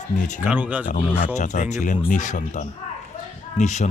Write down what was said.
নিয়েছিলেন, কারণ ওনার চাচা ছিলেন নিঃসন্তান।